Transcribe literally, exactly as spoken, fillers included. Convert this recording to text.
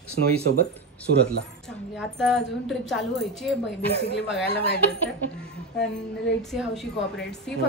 Snowy सोबत सुरतला. चांगली. आता अजून ट्रिप चालू व्हायची आहे बेसिकली बघायला पाहिजे तर, पण let's see how she cooperates. ती.